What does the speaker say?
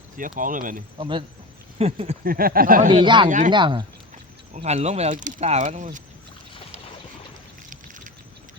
เสียของเลยแบบนี้ ต้องไป พอดีย่างกินย่างอะ ผมหันลงไปเอากีตาร์มาต้อง